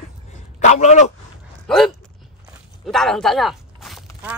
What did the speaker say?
Cong lên luôn. Người ta là bình tĩnh à.